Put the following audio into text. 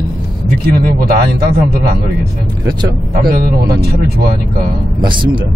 느끼는데 뭐 나 아닌 딴 사람들은 안 그러겠어요? 그렇죠. 남자들은 워낙 차를 좋아하니까. 맞습니다.